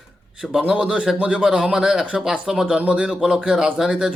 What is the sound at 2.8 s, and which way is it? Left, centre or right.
Speech, right.